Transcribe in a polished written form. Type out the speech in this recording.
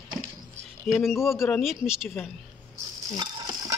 هي من جوه جرانيت مش تيفال.